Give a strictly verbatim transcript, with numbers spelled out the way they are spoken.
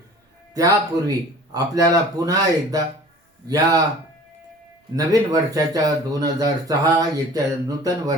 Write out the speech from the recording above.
त्यापूर्वी आपल्याला पुन्हा एकदा या नवीन वर्षाच्या दोन हजार सहा येत्या नूतन वर्ष.